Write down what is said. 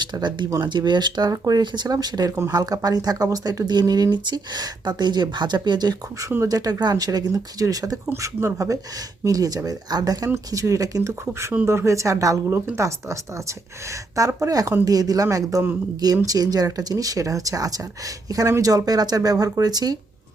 দিব না, যে বেরেস্তা করে রেখেছিলাম সেটা এরকম হালকা পানি থাকা অবস্থায় একটু দিয়ে নেড়ে নিচ্ছি। তাতে এই যে ভাজা পেঁয়াজের খুব সুন্দর যে একটা ঘ্রাণ, সেটা কিন্তু খিচুড়ির সাথে খুব সুন্দরভাবে মিলিয়ে যাবে। আর দেখেন খিচুড়িটা কিন্তু খুব সুন্দর হয়েছে, আর ডালগুলোও কিন্তু আস্তে আস্তে আছে। তারপরে এখন দিয়ে দিলাম একদম গেম চেঞ্জার একটা জিনিস, সেটা হচ্ছে আচার। এখানে আমি জলপাইয়ের আচার ব্যবহার করেছি।